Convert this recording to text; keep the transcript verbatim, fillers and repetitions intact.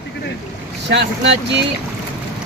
शासनाची.